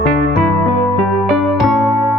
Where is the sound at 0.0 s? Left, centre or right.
Centre.